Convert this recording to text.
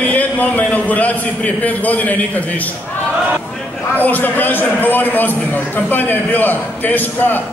Jednom na inauguraciji prije 5 godina i nikad više. Ovo što kažem, govorim ozbiljno. Kampanja je bila teška.